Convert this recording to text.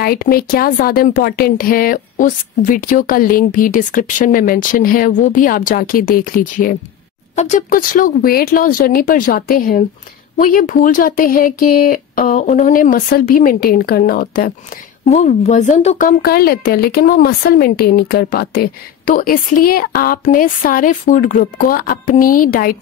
Diet में क्या ज़्यादा इम्पॉर्टेंट है, उस वीडियो का लिंक भी डिस्क्रिप्शन में मेंशन है, वो भी आप जाके देख लीजिए। अब जब कुछ लोग weight loss journey पर जाते हैं, वो ये भूल जाते हैं कि उन्होंने मसल भी मेंटेन करना होता है। वो वज़न तो कम कर लेते हैं लेकिन वो मसल मेंटेन नहीं कर पाते। तो इसलिए आपने सारे फूड ग्रुप को अपनी डाइट।